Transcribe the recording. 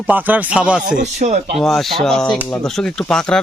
পাকড়ার ছাপ আছে। অবশ্যই, পাকড়ার ছাপ আছে। মাশাআল্লাহ। দর্শক একটু পাকড়ার।